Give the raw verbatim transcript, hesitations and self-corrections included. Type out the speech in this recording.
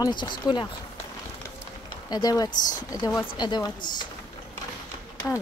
Fournitures scolaires، أدوات أدوات أدوات.